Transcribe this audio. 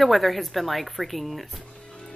The weather has been like freaking